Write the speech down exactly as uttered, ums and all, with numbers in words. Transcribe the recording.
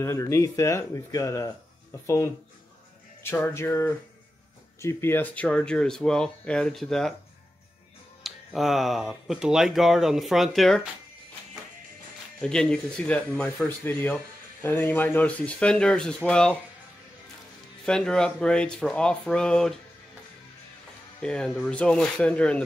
Underneath that, we've got a, a phone charger, G P S charger as well added to that. Uh, put the light guard on the front there. Again, you can see that in my first video. And then you might notice these fenders as well. Fender upgrades for off-road, and the Rizoma fender in the